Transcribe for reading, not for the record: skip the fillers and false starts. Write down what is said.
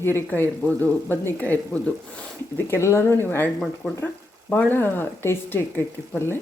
ಹೀರೆಕಾಯಿ ಇರ್ಬೋದು, ಬದನೆಕಾಯಿ ಇರ್ಬೋದು, ಇದಕ್ಕೆಲ್ಲನೂ ನೀವು ಆ್ಯಡ್ ಮಾಡಿಕೊಂಡ್ರೆ ಭಾಳ ಟೇಸ್ಟಿ ಆಕೈತಿ ಪಲ್ಯ.